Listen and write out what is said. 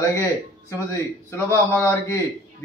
అలాగే శ్రీమతి సులభ అమ్మగారికి.